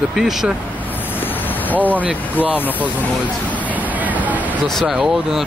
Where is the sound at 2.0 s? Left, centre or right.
Right.